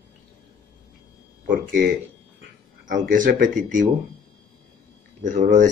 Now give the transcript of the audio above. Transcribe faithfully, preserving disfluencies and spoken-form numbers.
Porque aunque es repetitivo, les vuelvo a decir.